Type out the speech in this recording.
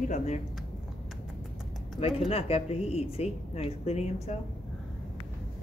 On there. Like Canuck after he eats, see? Now he's cleaning himself.